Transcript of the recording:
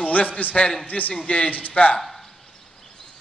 Lift his head and disengage its back.